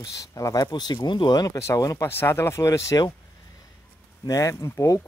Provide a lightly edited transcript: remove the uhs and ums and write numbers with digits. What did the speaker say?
Ela vai para o segundo ano, pessoal. Ano passado ela floresceu, né, um pouco.